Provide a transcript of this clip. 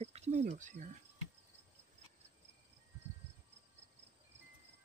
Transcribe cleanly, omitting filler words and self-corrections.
Pick tomatoes here.